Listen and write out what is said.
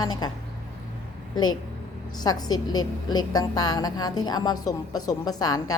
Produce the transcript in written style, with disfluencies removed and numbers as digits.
นี่ค่ะ เหล็กศักดิ์สิทธิ์เหล็กต่างๆนะคะ ที่เอามาผสมผสานกัน